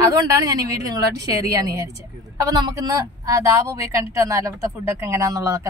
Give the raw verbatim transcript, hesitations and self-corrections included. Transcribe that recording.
അതുകൊണ്ടാണ് ഞാൻ ഈ വീഡിയോ നിങ്ങളായിട്ട് ഷെയർ ചെയ്യാന്ന് വിചാരിച്ചത്. അപ്പൊ നമുക്കിന്ന് ആ ധാബ പോയി കണ്ടിട്ട് വന്നാലോ അവിടുത്തെ ഫുഡൊക്കെ എങ്ങനെയാന്നുള്ളതൊക്കെ.